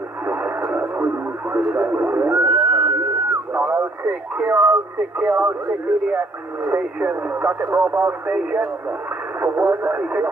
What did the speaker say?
Hello, 6 Kilo 6 Kilo 6 EDX station, static mobile station for 1 6.